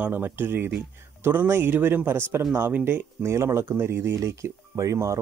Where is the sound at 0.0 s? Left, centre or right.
Right.